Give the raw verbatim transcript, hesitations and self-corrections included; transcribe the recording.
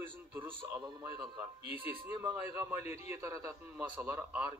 Көзін дұрыс ала алмай қалған. Есесіне маңайға малярия тарататын масалар.